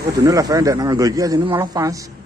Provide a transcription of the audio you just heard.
Kudune levelnya ndak nganggo iki asline malah pas.